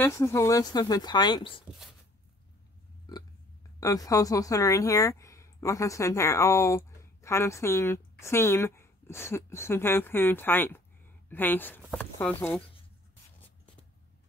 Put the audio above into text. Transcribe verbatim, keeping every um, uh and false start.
This is a list of the types of puzzles that are in here. Like I said, they're all kind of seem, seem Sudoku type based puzzles.